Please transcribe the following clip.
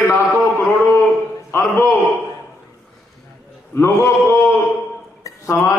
लाखों करोड़ों अरबों लोगों को समाज।